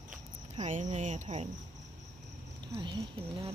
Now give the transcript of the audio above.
ถ่ายยังไงอะถ่ายให้เห็นหน้า